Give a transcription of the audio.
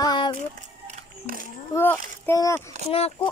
Ro, tena naku.